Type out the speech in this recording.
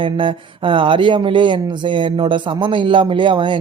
என்ன அறியாமலே என்னோட சம்மந்தம் இல்லாமலே அவன்.